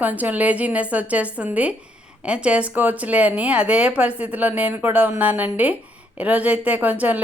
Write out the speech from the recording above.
కొంచెం లేజినెస్ వచ్చేస్తుంది, చేసుకోవచ్చులే అని. అదే పరిస్థితిలో నేను కూడా ఉన్నానండి. ఈరోజైతే కొంచెం.